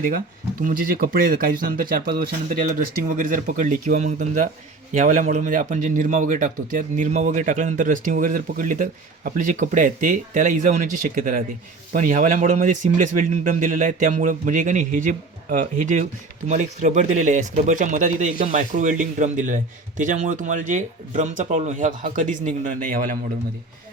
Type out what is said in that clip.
का तुमचे जे कपडे आहेत, काही दिवसानंतर, 4-5 वर्षानंतर याला रस्टिंग वगैरे जर पकडली किंवा मग समजा यावाल्या मॉडेलमध्ये आपण जे निरमा वगैरे टाकतो, त्या निरमा वगैरे टाकल्यानंतर रस्टिंग वगैरे जर पकडली तर आपले जे कपडे आहेत ते त्याला इजा होण्याची शक्यता राहते. पण ह्यावाल्या मॉडेलमध्ये seamless welding drum दिलेला आहे. त्यामुळं म्हणजे का नाही, हे जे तुम्हाला एक स्क्रबर दिलेलं आहे, स्क्रबरच्या मधात इथं एकदम micro welding drum दिलेला आहे. त्याच्यामुळे तुम्हाला जे ड्रमचा प्रॉब्लेम हा कधीच निघणार नाही ह्यावाल्या मॉडेलमध्ये.